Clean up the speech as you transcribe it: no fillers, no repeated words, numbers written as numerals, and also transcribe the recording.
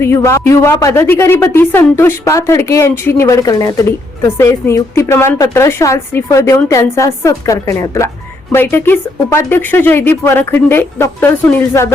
युवा युवा पदाधिकारीपदी संतोष पाथडके यांची निवड करण्यात आली. तसेच नियुक्ती प्रमाणपत्र, शाल, श्रीफळ देऊन त्यांचा सत्कार करण्यात आला. बैठकीस उपाध्यक्ष जयदीप वरखंडे, डॉक्टर सुनील जाधव.